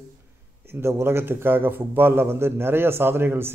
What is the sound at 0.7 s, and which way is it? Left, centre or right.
A man's voice, right.